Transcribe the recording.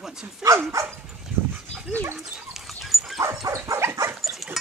Want some food? Food.